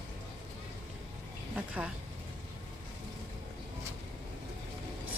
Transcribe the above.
นะคะ